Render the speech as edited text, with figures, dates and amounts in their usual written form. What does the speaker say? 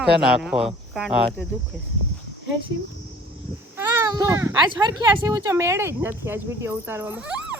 છે ને આખો. કાંડું તો દુખે છે. હે શિવ, તો આજ હરખી આ શિવ તો મેળે જ નથી આજ વિડીયો ઉતારવામાં.